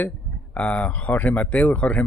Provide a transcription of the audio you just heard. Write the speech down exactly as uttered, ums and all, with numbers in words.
A Jorge Mateus, Jorge.